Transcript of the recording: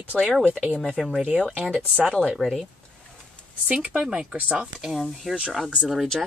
Player with AM/FM radio, and it's satellite ready. Sync by Microsoft, and here's your auxiliary jack.